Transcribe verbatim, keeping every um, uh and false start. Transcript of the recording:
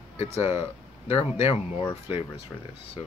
It's a there are, there are more flavors for this. So.